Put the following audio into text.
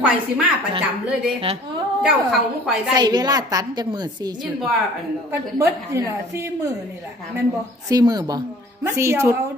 ข่อยสิมาประจำเลยเด้ ฮะ เจ้าเขาบ่ข่อยได้ ใช้เวลาตัดจักมื้อสี่ชุด ยินบ่อัน ก็เบิดนี่ล่ะ 4 มื้อนี่ล่ะ แม่นบ่ 4 มื้อบ่ มัน สี่ชุด เกี่ยวเอา